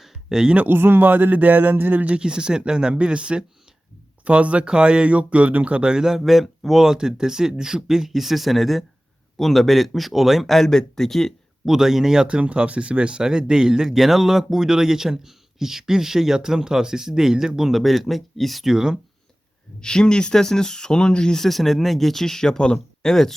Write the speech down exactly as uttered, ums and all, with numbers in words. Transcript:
E, yine uzun vadeli değerlendirilebilecek hisse senetlerinden birisi. Fazla K Y yok gördüğüm kadarıyla ve volatilitesi düşük bir hisse senedi. Bunu da belirtmiş olayım. Elbette ki bu da yine yatırım tavsiyesi vesaire değildir. Genel olarak bu videoda geçen hiçbir şey yatırım tavsiyesi değildir. Bunu da belirtmek istiyorum. Şimdi isterseniz sonuncu hisse senedine geçiş yapalım. Evet.